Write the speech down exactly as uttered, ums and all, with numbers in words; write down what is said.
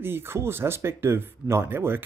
The coolest aspect of Night Network.